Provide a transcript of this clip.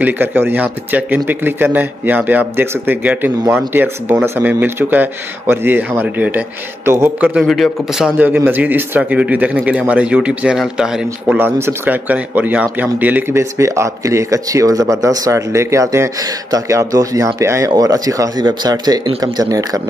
Click करके और यहाँ पे चेक इन पे क्लिक करना है। यहाँ पे आप देख सकते हैं get in 1 TX bonus हमें मिल चुका है और ये हमारी डेट है। तो होप करता हूँ वीडियो आपको पसंद होगी। मज़ीद इस तरह की वीडियो देखने के लिए हमारे YouTube channel Tahir info को लाज़मी सब्सक्राइब करें। और यहाँ पे हम डेली के बेस पे आपके लिए एक अच्छी और ज़बरदस्त साइट लेके आते हैं ताकि आप दोस्त यहाँ पे आएँ और अच्छी खासी वेबसाइट से इनकम जनरेट करने।